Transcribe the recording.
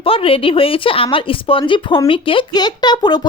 পর রেডি হয়ে গেছে আমার স্পঞ্জি ফোমি কেকটা পুরোপুরি।